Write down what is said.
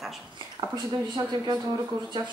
A po 75. roku życia.